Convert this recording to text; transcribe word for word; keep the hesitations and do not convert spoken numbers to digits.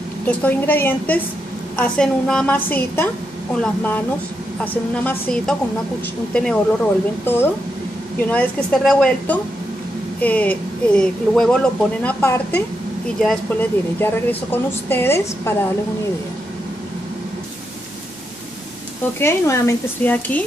Todos estos ingredientes hacen una masita con las manos, hacen una masita o con una cuch-, un tenedor lo revuelven todo. Y una vez que esté revuelto, eh, eh, el huevo lo ponen aparte y ya después les diré. Ya regreso con ustedes para darles una idea. Ok, nuevamente estoy aquí.